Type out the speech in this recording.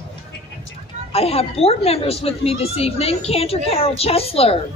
I have board members with me this evening, Cantor Carol Chesler.